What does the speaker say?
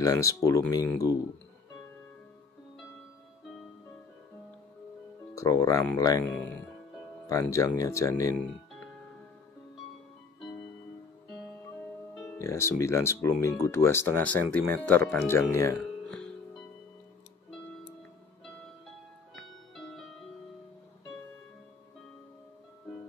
9-10 minggu. Crown length panjangnya janin ya 9-10 minggu, 2,5 cm panjangnya.